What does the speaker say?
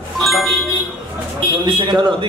40 second. চলো।